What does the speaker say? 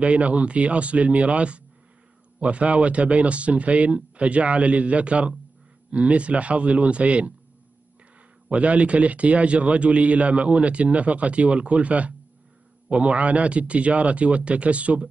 بينهم في أصل الميراث، وفاوت بين الصنفين فجعل للذكر مثل حظ الأنثيين، وذلك لاحتياج الرجل إلى مؤونة النفقة والكلفة ومعاناة التجارة والتكسب.